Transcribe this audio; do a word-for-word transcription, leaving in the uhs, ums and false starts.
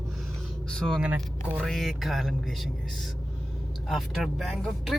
So അങ്ങനെ കുറേ കാലം ശേഷം guys, after Bangkok trip.